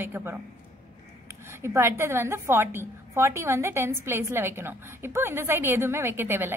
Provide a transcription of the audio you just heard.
வைக்க போகிறோம். இப்போ அடுத்தது வந்து 40. 40 வந்து டென்ஸ் பிளேஸில் வைக்கணும். இப்போ இந்த சைடு எதுவுமே வைக்க தேவையில்லை.